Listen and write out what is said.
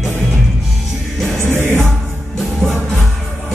She gets me hot, but I